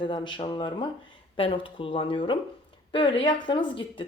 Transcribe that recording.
Danışanlarıma ben ot kullanıyorum. Böyle yaktınız gitti.